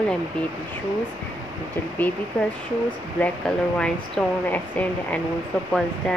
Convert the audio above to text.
And baby shoes, little baby girl shoes, black color rhinestone accent and also pearls.